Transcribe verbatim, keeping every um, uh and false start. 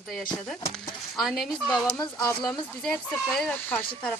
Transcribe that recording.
Yaşadık. Annemiz, babamız, ablamız bizi hep sırtlayarak karşı tarafa.